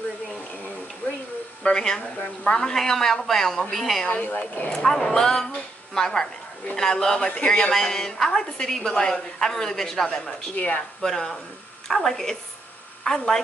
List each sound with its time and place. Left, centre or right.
1.6 s a woman's voice: centre
4.0 s speech: left
4.6 s a woman's voice: centre
7.2 s speech: left
7.7 s a woman's voice: centre
10.5 s speech: left
11.0 s a woman's voice: centre